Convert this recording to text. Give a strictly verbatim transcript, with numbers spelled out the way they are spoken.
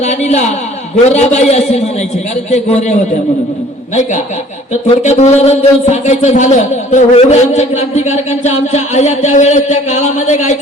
राणीला गोराबाई अशी म्हणायचे, कारण ते गोरे होते म्हणून, नाही का? तर थोडक्यात उदाहरण देऊन सांगायचं झालं तर ओव्या आमच्या क्रांतिकारकांच्या, आमच्या आया त्यावेळेस त्या काळामध्ये गायच्या.